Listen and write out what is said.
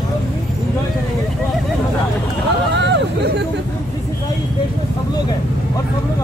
Enjoy करेंगे इसको, आपको मजा आएगा। हिंदू, मुस्लिम, सिख, ईसाई इस देश में सब लोग हैं और सब लोग।